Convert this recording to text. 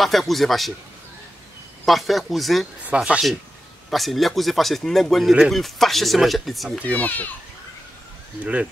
Pa fè kouzen fache. Pa fè kouzen fache. Paske lè kouzen fache, nèg wè depi l fache se manchèt li tire. Tire manchèt. Li lèd.